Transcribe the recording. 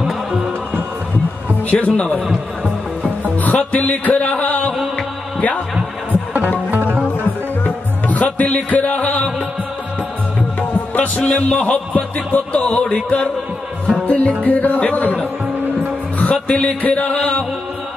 शेर सुनना भाई। खत लिख रहा हूँ, क्या खत लिख रहा हूँ, कसम मोहब्बत को तोड़ कर। खत लिख रहा हूँ, खत लिख रहा हूँ।